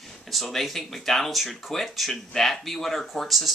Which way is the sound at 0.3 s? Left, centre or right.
Centre.